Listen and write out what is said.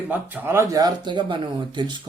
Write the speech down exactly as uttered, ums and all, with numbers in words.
చాలా జాగ్రత్తగా మనం తెలుసుకోవాలి.